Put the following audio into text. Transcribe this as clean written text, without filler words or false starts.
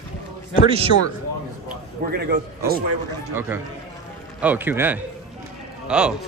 Pretty short. We're gonna go this way. We're gonna do Okay. Oh, Q&A. Oh.